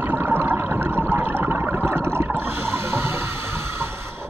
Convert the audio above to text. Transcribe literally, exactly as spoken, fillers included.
(no speech)